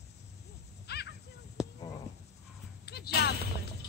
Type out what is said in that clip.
Good job, Cliff.